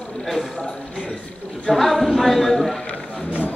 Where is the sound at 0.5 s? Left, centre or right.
Centre.